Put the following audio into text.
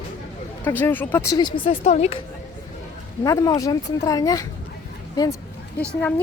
Także już upatrzyliśmy sobie stolik nad morzem centralnie, więc jeśli nam